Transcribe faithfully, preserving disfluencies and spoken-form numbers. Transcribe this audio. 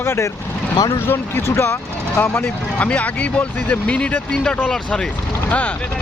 ঘাটের মানুষজন কিছুটা মানে আমি আগেই বলছি যে মিনিটে তিনটা ট্রলার ছাড়ে, হ্যাঁ।